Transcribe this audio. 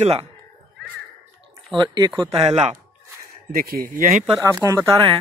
उजला और एक होता है लाल। देखिए यहीं पर आपको हम बता रहे हैं।